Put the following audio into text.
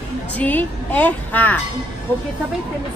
De errar. Porque também temos